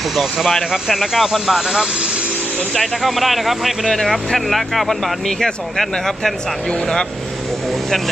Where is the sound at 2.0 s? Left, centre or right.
Right.